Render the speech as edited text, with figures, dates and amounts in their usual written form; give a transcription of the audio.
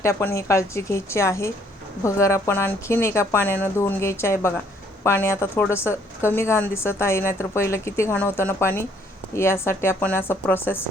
आपण ही काळजी घ्यायची आहे. भगर आपण आणखीन एका पाण्यानं धुवून घ्यायचे आहे. बघा, पाणी आता थोडंसं कमी घाण दिसत आहे, नाहीतर पहिलं किती घाण होतं ना पाणी. यासाठी आपण असं प्रोसेस.